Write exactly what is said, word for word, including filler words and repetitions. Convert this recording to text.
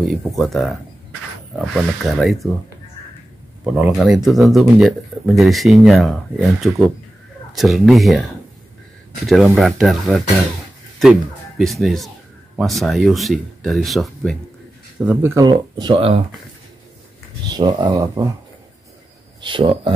Ibu kota apa negara itu. Penolakan itu tentu menjadi, menjadi sinyal yang cukup jernih ya di dalam radar-radar tim bisnis Masayoshi dari SoftBank. Tetapi kalau soal soal apa soal